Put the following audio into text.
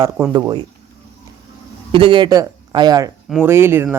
കൊണ്ടുപോയി. ഇത് കേട്ട് അയാൾ മുറിയിലിരുന്ന.